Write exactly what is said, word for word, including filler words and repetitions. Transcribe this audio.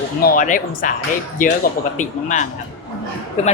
งอได้องศาได้เยอะกว่าปกติมากๆครับ